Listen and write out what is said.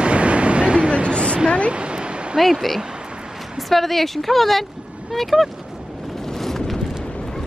Maybe they're just smelly. Maybe. The smell of the ocean. Come on then. Come on.